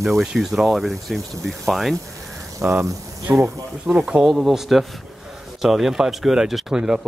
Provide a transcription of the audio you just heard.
No issues at all. Everything seems to be fine. It's a little cold, a little stiff. So the M5's good. I just cleaned it up.